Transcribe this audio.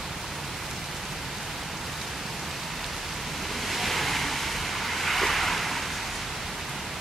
(no speech)